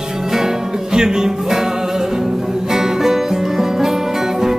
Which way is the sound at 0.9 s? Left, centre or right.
Right.